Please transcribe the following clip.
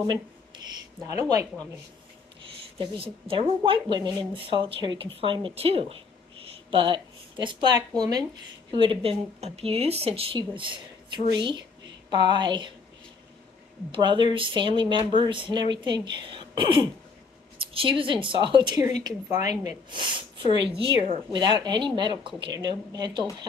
Woman, not a white woman. There were white women in the solitary confinement too. But this black woman, who had been abused since she was 3 by brothers, family members, and everything, she was in solitary confinement for a year without any medical care, no mental